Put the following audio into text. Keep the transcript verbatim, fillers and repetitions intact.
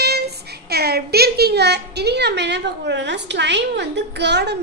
Friends, எப்படி இருக்கீங்க? இன்றைக்கி நம்ம என்ன பார்க்க போகிறோம்னா, ஸ்லைம் வந்து கேர்டை.